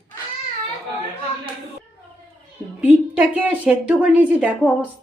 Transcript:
বিটটাকে সেদ্ধ করে নিয়েছি, দেখো অবস্থা।